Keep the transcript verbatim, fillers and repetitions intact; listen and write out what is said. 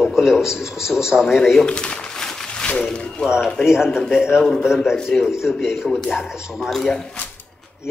Kolley isku si u saameynayo. Waa beryahan dambe abaabul badan baa jiray oo Ethiopia ay ka waday xadka Soomaaliya.